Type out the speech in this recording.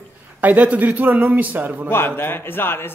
Hai detto addirittura non mi servono. Guarda, esatto.